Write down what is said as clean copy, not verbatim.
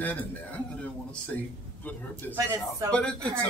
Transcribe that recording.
That in there. I didn't want to say put her business out. But it's so But it's